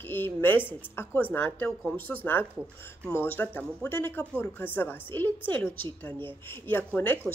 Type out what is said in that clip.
I mesec, ako znate u kom su znaku, možda tamo bude neka poruka za vas ili cijelo čitanje. I ako neko